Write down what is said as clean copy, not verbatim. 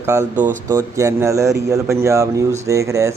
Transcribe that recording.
کل دوستو، channel real Punjab news دیکھ رہے۔